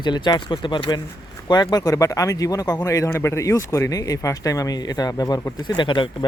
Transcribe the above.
চাইলে চার্জ করতে পারবেন কয়েকবার করে। বাট আমি জীবনে কখনো এই ধরনের ব্যাটারি ইউজ করিনি, এই ফার্স্ট টাইম আমি এটা ব্যবহার করতেছি। দেখা যাক।